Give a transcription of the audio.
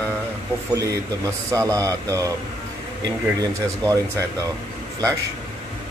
Hopefully the masala, the ingredients has got inside the flesh.